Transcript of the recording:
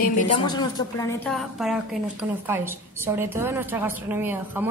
Te invitamos a nuestro planeta para que nos conozcáis, sobre todo nuestra gastronomía, jamón.